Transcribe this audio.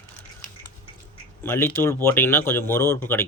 மல்லித்தூள் போட்டிங்கன்னா கொஞ்சம் மொறுமொறுப்பு கிடைக்கும்.